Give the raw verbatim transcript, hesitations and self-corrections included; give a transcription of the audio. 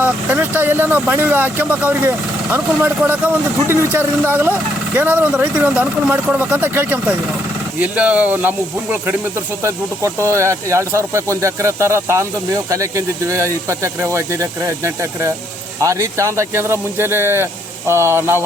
ಕನಿಷ್ಠ ಎಲ್ಲೇನೋ ಬಣಿ ಹಾಕ್ಯಂಬಕ ಅವರಿಗೆ ಅನುಕೂಲ ಮಾಡಿಕೊಡಕ್ಕೆ ಒಂದು ದುಡ್ಡಿನ ವಿಚಾರದಿಂದ ಆಗಲ್ಲ, ಏನಾದರೂ ಒಂದು ರೈತರಿಗೆ ಒಂದು ಅನುಕೂಲ ಮಾಡಿಕೊಡ್ಬೇಕಂತ ಕೇಳ್ಕೊಂತ ಇದೀವಿ ನಾವು. ಎಲ್ಲ ನಮ್ಮ ಭೂಮಿಗಳು ಕಡಿಮೆ ಇದ್ರ ಸುತ್ತ ದುಡ್ಡು ಕೊಟ್ಟು ಎರಡು ಸಾವಿರ ರೂಪಾಯಿಗೆ ಒಂದು ಎಕರೆ ಥರ ತಾಂದು ಮೇವು ಕಲೆಕೊಂಡಿದ್ವಿ. ಇಪ್ಪತ್ತು ಎಕರೆ, ಹದಿನೈದು ಎಕರೆ, ಹದಿನೆಂಟು ಎಕರೆ ಆ ರೀತಿ ತಾಂದು ಹಾಕ್ಯಂದ್ರೆ ಮುಂಜಾನೆ ನಾವು.